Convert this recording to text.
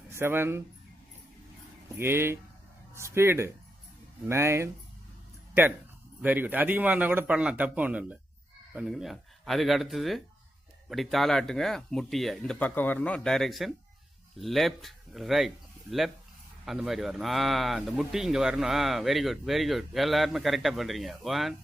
7, 8, speed, 9, 10. Very good. அதிகமாக இருந்தால் கூட பண்ணலாம், தப்பு ஒன்றும் இல்லை. பண்ணுங்க. அதுக்கு அடுத்தது அப்படி தாளாட்டுங்க. முட்டியை இந்த பக்கம் வரணும். Direction left, right, left, அந்த மாதிரி வரணும். அந்த முட்டி இங்கே வரணும். Very good, very good. எல்லாருமே கரெக்டாக பண்ணுறீங்க. 1.